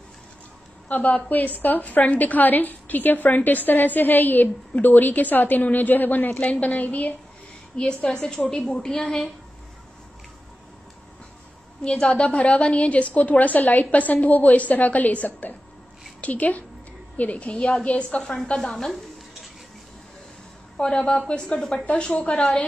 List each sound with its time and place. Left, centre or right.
0.8 s a woman's voice: left
7.7 s a woman's voice: centre
11.8 s a woman's voice: centre
18.2 s a woman's voice: centre
20.7 s a woman's voice: left
21.8 s a woman's voice: left